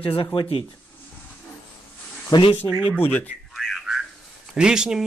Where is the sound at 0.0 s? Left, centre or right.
Left.